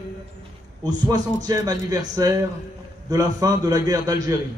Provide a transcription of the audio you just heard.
Au 60e anniversaire de la fin de la guerre d'Algérie.